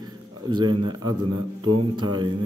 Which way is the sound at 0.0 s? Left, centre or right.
Centre.